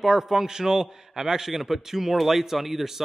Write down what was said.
Are functional. I'm actually going to put two more lights on either side.